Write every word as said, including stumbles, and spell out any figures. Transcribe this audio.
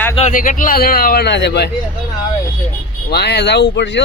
આગળથી કેટલા જણા આવવાના છે ભાઈ? બે જણા આવે છે. વાંહે જવું પડશે.